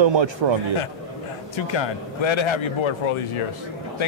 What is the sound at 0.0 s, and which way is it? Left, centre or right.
Speech, right.